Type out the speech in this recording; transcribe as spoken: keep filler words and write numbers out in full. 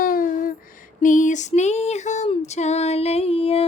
నీ స్నేహం చాలయ్యా.